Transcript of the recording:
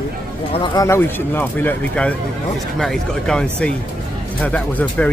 I know we shouldn't laugh. We let we go. He's come out. He's got to go and see her. That was a very